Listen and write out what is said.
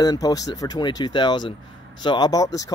And then posted it for $22,000. So I bought this car.